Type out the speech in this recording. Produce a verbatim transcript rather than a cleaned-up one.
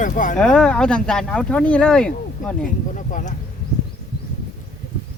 เออเอาสั้นๆเอาเท่านี้เลยงวดนี้ คนละก่อนละ